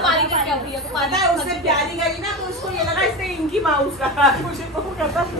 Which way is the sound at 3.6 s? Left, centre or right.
Centre.